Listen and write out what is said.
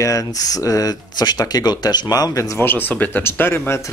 Więc coś takiego też mam, więc wożę sobie te 4 metry.